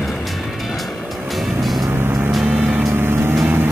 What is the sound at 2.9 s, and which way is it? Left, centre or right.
Vehicle, right.